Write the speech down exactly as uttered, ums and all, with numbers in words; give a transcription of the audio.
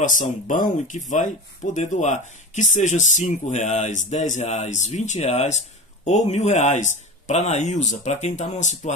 Coração bom e que vai poder doar. Que seja cinco reais, dez reais, vinte reais ou mil reais. Para Nailza, para quem está numa situação.